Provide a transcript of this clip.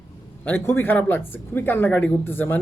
মানে খুবই খারাপ লাগছে, খুবই কান্নাকাটি করতেছে। মানে।